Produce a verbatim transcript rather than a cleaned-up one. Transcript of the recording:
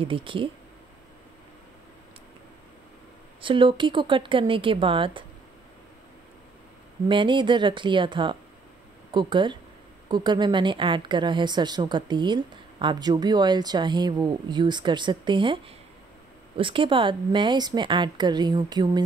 ये देखिए। सो लौकी को कट करने के बाद मैंने इधर रख लिया था कुकर। कुकर में मैंने ऐड करा है सरसों का तेल। आप जो भी ऑयल चाहें वो यूज़ कर सकते हैं। उसके बाद मैं इसमें ऐड कर रही हूँ क्यूमिन।